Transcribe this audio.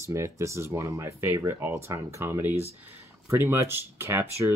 Smith. This is one of my favorite all-time comedies. Pretty much captures